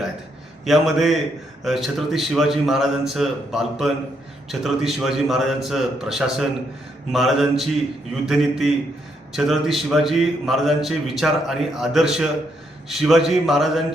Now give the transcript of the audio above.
आहेत. यामध्ये छत्रपती शिवाजी महाराजांचं बालपण, छत्रपती शिवाजी महाराजांचं प्रशासन, महाराजांची युद्धनीती, छत्रपती शिवाजी महाराजांचे विचार आणि आदर्श, शिवाजी महाराजांची.